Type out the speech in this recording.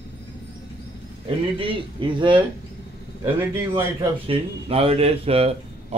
LED is a LED you might have seen nowadays.